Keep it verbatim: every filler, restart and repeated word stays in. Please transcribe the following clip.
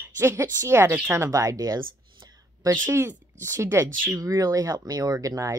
She, she had a ton of ideas, but she, she did. She really helped me organize.